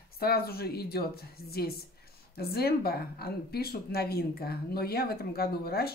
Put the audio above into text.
Сразу же идет здесь Земба, пишут новинка, но я в этом году выращиваю.